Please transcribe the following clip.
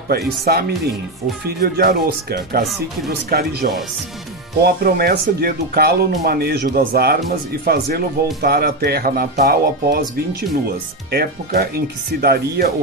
Içá-Mirim, o filho de Arosca, cacique dos Carijós, com a promessa de educá-lo no manejo das armas e fazê-lo voltar à terra natal após 20 luas, época em que se daria o